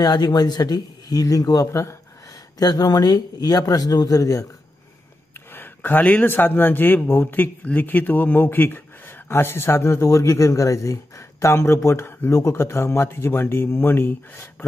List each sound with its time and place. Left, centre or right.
0.0 s speech: left
1.7 s speech: left
2.6 s speech: left
5.5 s a man's voice: left